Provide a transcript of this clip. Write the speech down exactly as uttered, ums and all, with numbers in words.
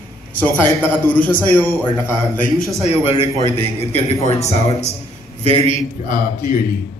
So kahit nakaturo siya sa'yo or nakalayo siya sa'yo while recording, it can record sounds very uh, clearly.